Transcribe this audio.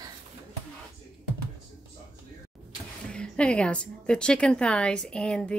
Okay guys, the chicken thighs and